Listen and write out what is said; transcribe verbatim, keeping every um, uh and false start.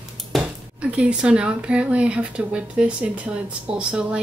Okay, so now apparently I have to whip this until it's also light.